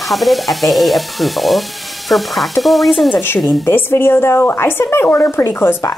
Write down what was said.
Coveted FAA approval. For practical reasons of shooting this video though, I sent my order pretty close by.